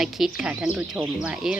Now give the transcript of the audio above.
คิดค่ะท่านผู้ชมว่าเอ๊ะ